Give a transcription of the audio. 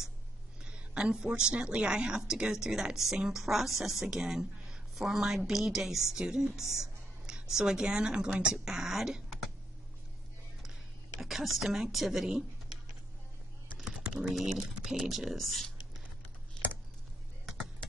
Unfortunately, I have to go through that same process again for my B-Day students. So again, I'm going to add a custom activity, read pages.